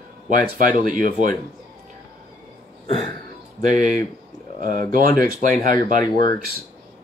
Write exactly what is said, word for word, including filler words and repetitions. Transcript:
Why it's vital that you avoid them. They uh, go on to explain how your body works.